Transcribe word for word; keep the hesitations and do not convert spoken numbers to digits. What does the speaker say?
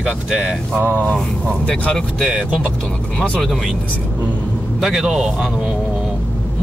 くて、あー、うん、で軽くてコンパクトな車はそれでもいいんですよ。うん。だけど、あのー